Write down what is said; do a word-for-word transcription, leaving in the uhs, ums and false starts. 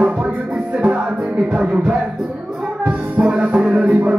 Voglio dissetarmi, mi taglio un bel. Poi la sera arriva.